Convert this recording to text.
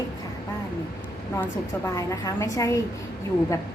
ค่ะบ้านนี่นอนสุขสบายนะคะ ไม่ใช่อยู่แบบ